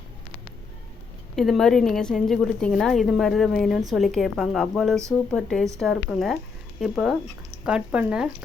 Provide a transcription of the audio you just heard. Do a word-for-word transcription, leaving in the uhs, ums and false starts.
இது மாதிரி நீங்கள் செஞ்சு கொடுத்தீங்கன்னா இது மாதிரி தான் வேணும்னு சொல்லி கேட்பாங்க. அவ்வளோ சூப்பர் டேஸ்ட்டாக இருக்குங்க. இப்போ கட் பண்ண.